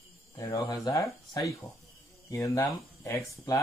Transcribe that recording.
13,400। কিনা দাম x plus.